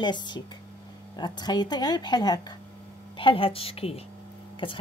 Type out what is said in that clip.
لاستيك، غتخيطي غير بحال هكا، بحال هاد الشكل.